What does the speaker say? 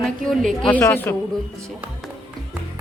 নাকি ও লেকে এসে দৌড়চ্ছে।